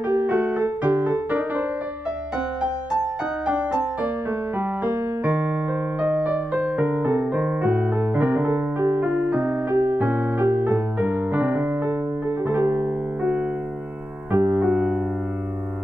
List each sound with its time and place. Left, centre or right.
0.0 s music: right
9.0 s music: right
12.4 s piano: right
13.2 s music: right